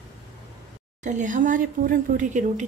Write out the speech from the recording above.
चलिए हमारे पूरन पूरी की रोटी।